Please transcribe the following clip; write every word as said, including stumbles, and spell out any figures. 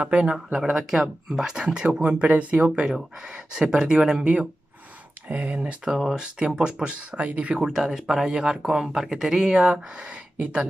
Pena, la verdad que a bastante buen precio, pero se perdió el envío. En estos tiempos pues hay dificultades para llegar con paquetería y tal.